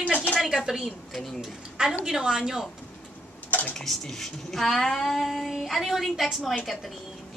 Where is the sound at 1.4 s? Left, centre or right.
Centre.